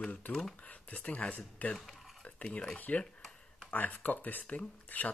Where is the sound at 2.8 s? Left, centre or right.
Left.